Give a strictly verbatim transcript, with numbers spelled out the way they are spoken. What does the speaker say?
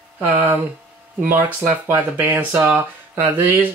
Um, marks left by the bandsaw. Uh, these.